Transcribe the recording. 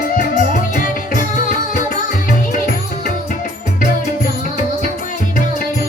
Mui ar jabar nong tor jamai bari.